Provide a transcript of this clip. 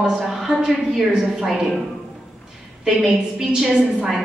Almost 100 years of fighting. They made speeches and signed